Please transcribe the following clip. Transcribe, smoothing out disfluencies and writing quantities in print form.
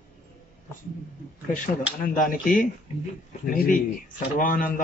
కృష్ణుడు ఆనందానికి నిధి, సర్వానంద.